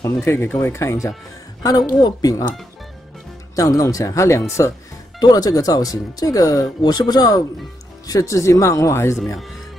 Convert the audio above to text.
我们可以给各位看一下它的握柄啊，这样子弄起来，它两侧多了这个造型，这个我是不知道是致敬漫画还是怎么样。